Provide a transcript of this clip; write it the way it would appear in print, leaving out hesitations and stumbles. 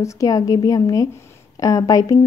उसके आगे भी हमने पाइपिंग।